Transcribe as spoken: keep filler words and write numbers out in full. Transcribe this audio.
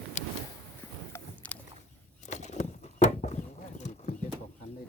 โอ้ยตีเบ็ดสองคันเลย